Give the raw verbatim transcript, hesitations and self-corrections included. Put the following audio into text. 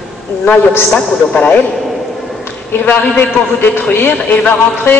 No hay obstáculo para él. Il va arriver pour vous détruire et il va rentrer.